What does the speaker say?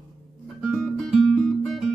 (no speech)